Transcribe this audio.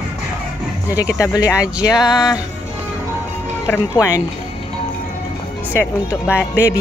Jadi kita beli aja perempuan. Set untuk baby.